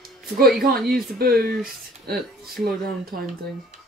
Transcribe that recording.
Forgot you can't use the boost. Slow down time thing.